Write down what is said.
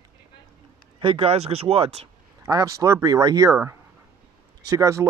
Hey guys, guess what? I have Slurpee right here. See you guys later.